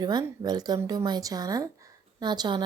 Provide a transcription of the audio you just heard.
Everyone, welcome to my channel. నా channel.